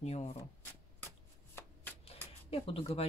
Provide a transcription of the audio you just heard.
Я буду говорить.